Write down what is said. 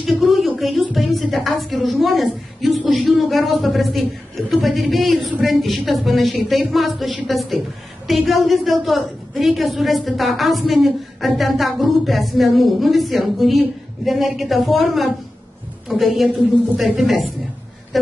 Tikrųjų, kai jūs paimsite atskirus žmonės, jūs už jų nugaros paprastai, tu padirbėjai ir supranti, šitas panašiai taip mąsto, šitas taip. Tai gal vis dėlto reikia surasti tą asmenį ar ten tą grupę asmenų, nu visiem, kurį viena ar kita forma galėtų jum būt artimesnė.